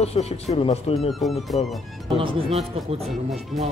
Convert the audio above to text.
Я все фиксирую, на что имею полное право. Она же не знает, какую цену, может, мало.